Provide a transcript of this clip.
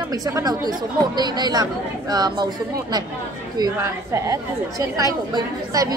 Mình sẽ bắt đầu từ số 1 đi. Đây là màu số 1 này. Thùy Hoàng sẽ thử trên tay của mình. Tại vì